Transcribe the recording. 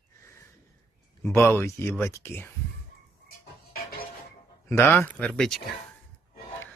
Балують її батьки. Да, вербичка?